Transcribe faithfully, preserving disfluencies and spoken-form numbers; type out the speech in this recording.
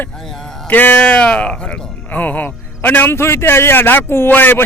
કે હા હા અને આમ થોડી તે આ ડાકુ હોય.